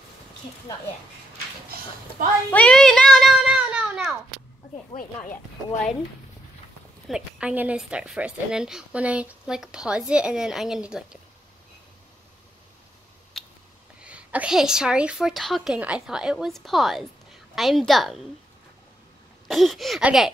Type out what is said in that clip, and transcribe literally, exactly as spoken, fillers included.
Okay, not yet. Bye. Wait, wait, no, no, no, no, no. Okay, wait, not yet. One. Like, I'm gonna start first, and then when I, like, pause it, and then I'm gonna, like... Okay, sorry for talking. I thought it was paused. I'm dumb. Okay.